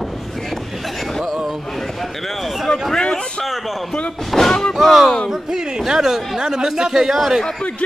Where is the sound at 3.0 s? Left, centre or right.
Left.